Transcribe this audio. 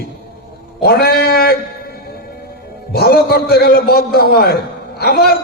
অনেক ভালো করতে গেলে বদনাম হয়। আমার।